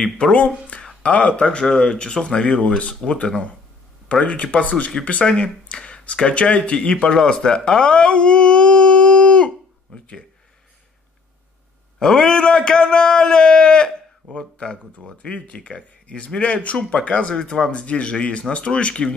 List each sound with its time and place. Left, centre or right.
0.0 s speech: left
1.4 s speech: centre
2.4 s speech: left
7.0 s speech: centre
9.9 s a sound: left
12.0 s a man's voice: centre
15.2 s speech: left